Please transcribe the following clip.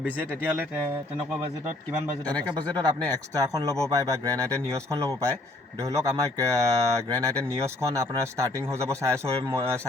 ভাবিছে, তেতিয়াহ'লে তেনেকুৱা বাজেটত কিমান বাজেটত? তেনেকৈ বাজেটত আপুনি এক্সট্ৰাখন ল'ব পাৰে বা গ্ৰেণ্ড আইটেন নিয়ছখন ল'ব পাৰে। ধৰি লওক আমাৰ গ্ৰেণ্ড আইটেন নিয়ছখন আপোনাৰ ষ্টাৰ্টিং হৈ যাব 6.5।